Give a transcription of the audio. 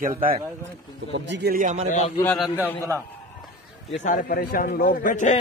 खेलता है तो पबजी के लिए हमारे पास ये सारे परेशान लोग बैठे।